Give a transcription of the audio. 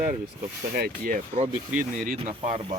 Сервіс, то все геть є. Пробіг рідний, рідна фарба.